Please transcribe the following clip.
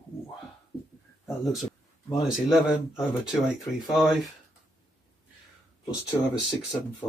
Ooh, that looks minus 11 over 2835 plus 2 over 675.